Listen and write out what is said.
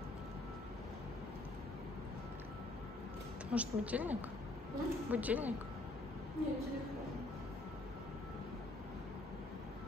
Это, может, будильник? Будильник? Нет, телефон.